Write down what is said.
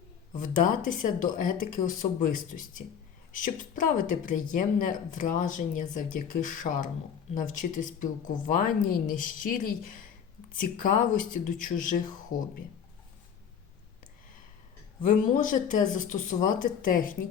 Вдатися до етики особистості, щоб справити приємне враження завдяки шарму, навчити спілкування й нещирій цікавості до чужих хобі. Ви можете застосувати техніки.